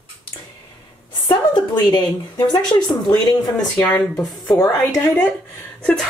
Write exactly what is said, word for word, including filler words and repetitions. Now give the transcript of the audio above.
Some of the bleeding, there was actually some bleeding from this yarn before I dyed it, so it's